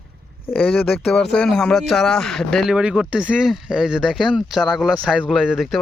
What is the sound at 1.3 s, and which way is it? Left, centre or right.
Speech, left.